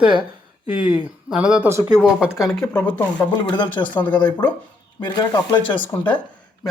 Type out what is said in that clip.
అయితే ఈ అన్నదాత సుఖీభవ పథకానికి ప్రభుత్వం డబ్బులు విడుదల చేస్తుంది కదా. ఇప్పుడు మీరు కనుక అప్లై చేసుకుంటే మీ